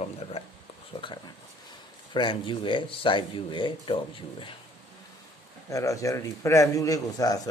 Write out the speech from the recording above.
From the right ဆွဲခိုင်းမယ်။ Front view ရယ် side view ရယ် top view ရယ်။အဲ့တော့ဆရာတို့ဒီ front view လေးကိုစဆွဲ။